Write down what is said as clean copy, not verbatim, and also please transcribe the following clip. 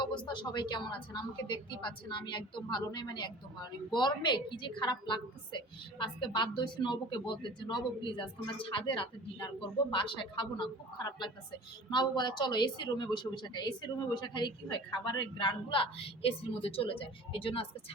অবস্থা, সবাই কেমন আছেন? আমাকে দেখতেই পাচ্ছেন আমি একদম ভালো নেই, মানে একদম ভালো নেই। গরমে কি যে খারাপ লাগতেছে। আজকে বাধ্য হয়েছে নবকে বলতে যে নব প্লিজ আজকে আমরা ছাদে রাতে ডিনার করব, বাসায় খাবো না, খুব খারাপ লাগতেছে। নব বলে চলো এসি রুমে বসে বসে খাই। এসি রুমে বসে খাইলে কি হয়, খাবারের গ্রানগুলা এসির মধ্যে চলে যায়। এই জন্য আজকে।